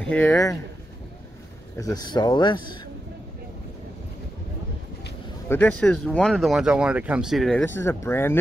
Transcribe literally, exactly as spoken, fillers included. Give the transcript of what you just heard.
Here is a Solus. But this is one of the ones I wanted to come see today. This is a brand new.